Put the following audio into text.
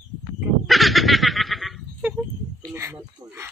Tulog na tulog.